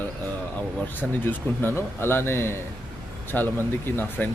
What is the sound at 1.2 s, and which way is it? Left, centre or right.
Speech, left.